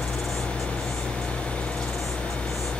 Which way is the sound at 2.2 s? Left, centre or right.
Left.